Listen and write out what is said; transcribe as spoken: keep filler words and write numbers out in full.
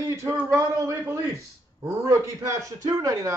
The Toronto Maple Leafs, rookie patch to two ninety-nine.